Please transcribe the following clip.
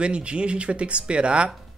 Nidin a gente vai ter que esperar.